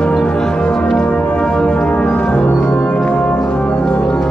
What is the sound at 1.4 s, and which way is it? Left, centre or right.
Music, left.